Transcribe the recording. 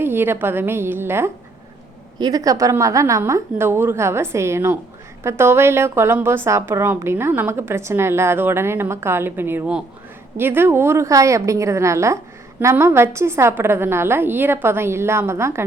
ஈரப்பதமே இல்லை. இதுக்கப்புறமா தான் நாம் இந்த ஊறுகாவை செய்யணும். இப்போ துவையில குழம்போ சாப்பிட்றோம் அப்படின்னா நமக்கு பிரச்சனை இல்லை, அது உடனே நம்ம காலி பண்ணிடுவோம். இது ஊறுகாய் அப்படிங்கிறதுனால நம்ம வச்சு சாப்பிட்றதுனால ஈரப்பதம் இல்லாமல் தான்.